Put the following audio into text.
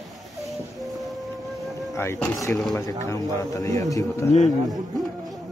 IPCL वाला के काम बड़ा तनी अथी होता है। जी।